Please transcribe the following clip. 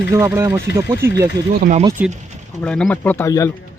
જો આપણે મસ્જિદે પહોંચી ગયા છીએ. જો તમે આ મસ્જિદ, આપણે નમાજ પડતા આવીએ. હાલો.